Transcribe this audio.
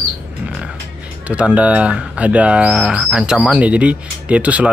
Nah, itu tanda ada ancaman ya. Jadi dia itu selalu